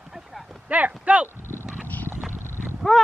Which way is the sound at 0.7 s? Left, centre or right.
Right.